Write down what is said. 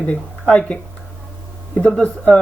ಇದೆ. ಆಯ್ಕೆ ಇದ್ರದ್ದು.